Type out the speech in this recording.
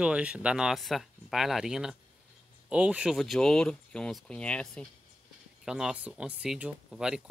Hoje da nossa bailarina ou chuva de ouro, que uns conhecem, que é o nosso Oncidium